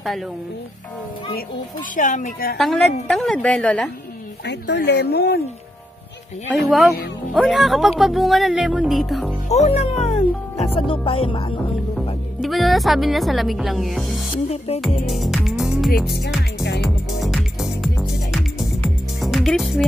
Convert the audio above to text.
Talong. May upo siya, may ka... Tanglad ba yan, Lola? Ay, ito, lemon. Ay, wow. Oh, nakakapagpabunga ng lemon dito. Oo naman. Nasa lupa eh, maano ang lupa dito. Di ba Lola sabi nila sa lamig lang yan? Hindi, pwede rin. Grapes nga, ay kaya mabuhay dito. May grapes sila yun. May grapes mo.